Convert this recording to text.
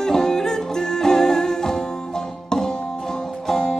(no speech)